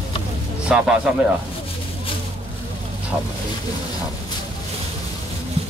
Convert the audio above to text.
300啥物啊？惨惨。